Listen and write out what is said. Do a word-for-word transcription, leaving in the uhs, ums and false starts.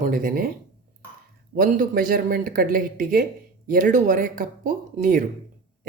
ತೊಗೊಂಡಿದ್ದೇನೆ. ಒಂದು ಮೆಜರ್ಮೆಂಟ್ ಕಡಲೆ ಹಿಟ್ಟಿಗೆ ಎರಡೂವರೆ ಕಪ್ಪು ನೀರು.